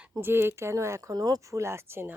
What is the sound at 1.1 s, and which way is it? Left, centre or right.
Speech, right.